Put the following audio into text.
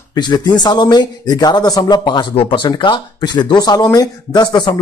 पिछले 3 सालों में 11.52% का, पिछले 2 सालों में 10.